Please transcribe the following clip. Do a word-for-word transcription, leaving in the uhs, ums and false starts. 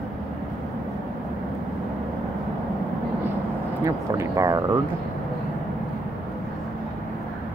You're a pretty bird.